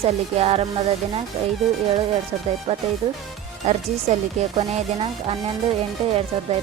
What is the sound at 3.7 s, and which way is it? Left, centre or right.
Speech, centre.